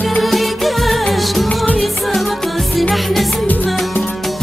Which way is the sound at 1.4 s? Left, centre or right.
Left.